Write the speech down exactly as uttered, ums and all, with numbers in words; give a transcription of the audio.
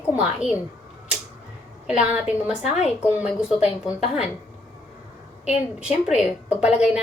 Kumain. Kailangan natin mamasahe kung may gusto tayong puntahan. And, syempre, pagpalagay.